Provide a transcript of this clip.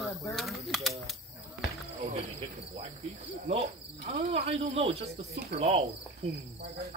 Oh, did he hit the black piece? No, I don't know. Just super loud. Boom.